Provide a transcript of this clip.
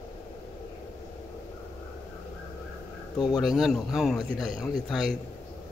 ตัวบ่ได้เงินดอก เฮาล่ะสิได้ เฮาสิถ่าย